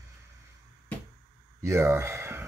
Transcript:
Yeah.